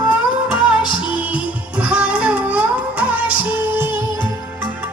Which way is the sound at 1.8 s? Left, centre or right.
Centre.